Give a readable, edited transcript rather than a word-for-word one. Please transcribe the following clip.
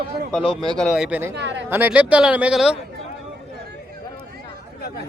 పలు మేకలు అయిపోయినాయి. అన్న, ఎట్లా చెప్తా అన్న మేకలు?